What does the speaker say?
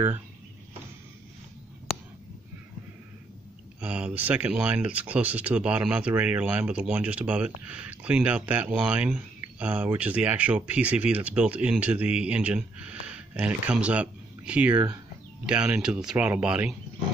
The second line that's closest to the bottom, not the radiator line, but the one just above it. Cleaned out that line, which is the actual PCV that's built into the engine, and it comes up here down into the throttle body.